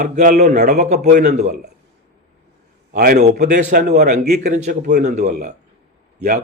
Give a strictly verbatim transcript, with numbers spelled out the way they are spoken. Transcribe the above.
మార్గాల్లో నడవకపోయినందువల్ల, ఆయన ఉపదేశాన్ని వారు అంగీకరించకపోయినందువల్ల.